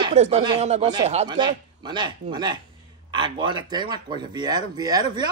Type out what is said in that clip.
Preso desenhar um negócio errado. Mané, mané, mané. Agora tem uma coisa, vieram.